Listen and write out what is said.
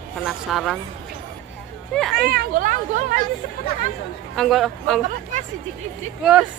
Penasaran. Ya, anggol-anggol aja cepetan. Anggol, anggol. Kempes ijik-ijik. Gus.